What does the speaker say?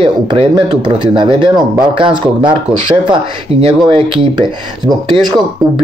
U predmetu protiv navedenog balkanskog narkošefa i njegove ekipe. Zbog teškog